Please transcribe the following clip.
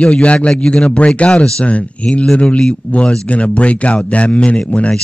Yo, you act like you're gonna break out or something. He literally was gonna break out that minute when I